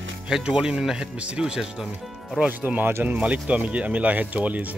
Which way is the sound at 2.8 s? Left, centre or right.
Right.